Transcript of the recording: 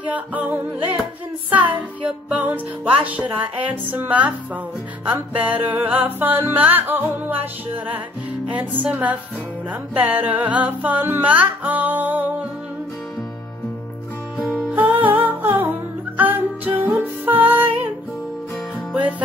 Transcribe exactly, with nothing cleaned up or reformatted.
Your own, live inside of your bones. Why should I answer my phone? I'm better off on my own. Why should I answer my phone? I'm better off on my own. Oh, I'm doing fine. Without.